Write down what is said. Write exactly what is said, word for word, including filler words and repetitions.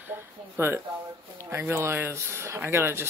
But I realize I gotta just